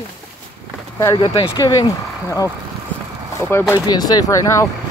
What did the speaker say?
Had a good Thanksgiving. You know, hope everybody's being safe right now.